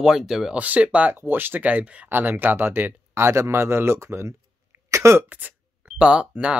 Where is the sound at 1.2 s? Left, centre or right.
Right.